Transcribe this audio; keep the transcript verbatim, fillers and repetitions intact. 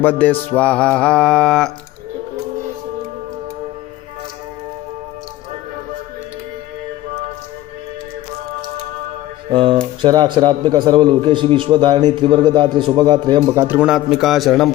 ಬದ್ಧೆ ಸ್ವಾಹ. ಕ್ಷರಾಕ್ಷರಾತ್ಮಿಕ ಸರ್ವಲೋಕೇಶಿ ವಿಶ್ವಧಾರಿಣಿ ತ್ರಿವರ್ಗದಾತ್ರಿ ಸುಭಗಾ ತ್ರಯಂಬಕ ತ್ರಿಗುಣಾತ್ಮಿಕಾ ಶರಣಂ.